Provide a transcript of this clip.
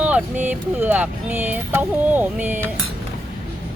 ด มีเผือก มีเต้าหู้ มี